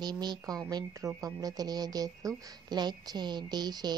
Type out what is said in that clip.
మీ comment రూపంలో తెలియజేస్తూ like చేయండి, షేర్.